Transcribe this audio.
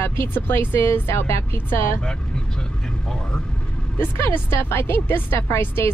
Pizza places, Outback Pizza. Outback Pizza and Bar. This kind of stuff, I think this stuff probably stays